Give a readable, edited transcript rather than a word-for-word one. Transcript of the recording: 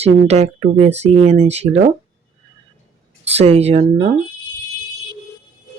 সিমটা একটু বেশি এনেছিল, সেই জন্য।